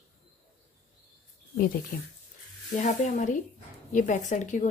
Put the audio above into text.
ये देखिए यहाँ पे हमारी ये बैक साइड की।